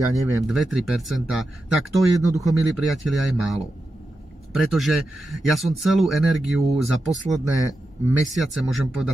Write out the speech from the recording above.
Ja neviem, 2-3%, tak to jednoducho, milí priatelia, je málo. Pretože ja som celú energiu za posledné mesiace, môžem povedať,